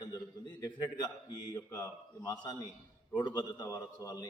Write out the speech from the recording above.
జరుగుతుంది. డెఫినెట్గా ఈ యొక్క మాసాన్ని రోడ్డు భద్రతా వారోత్సవాల్ని.